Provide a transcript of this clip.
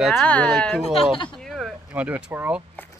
That's really cool. Cute. You want to do a twirl?